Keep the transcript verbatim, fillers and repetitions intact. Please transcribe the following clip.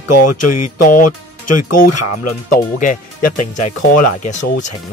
個最多最高談論度嘅，一定就係 Collar 嘅蘇晴。